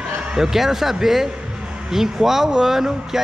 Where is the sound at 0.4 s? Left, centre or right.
Centre.